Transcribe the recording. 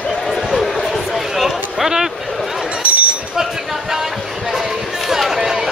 Pardon?